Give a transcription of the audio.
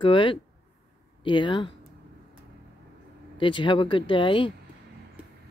Good? Yeah. Did you have a good day?